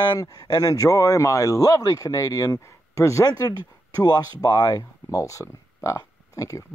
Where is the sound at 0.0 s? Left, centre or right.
Left.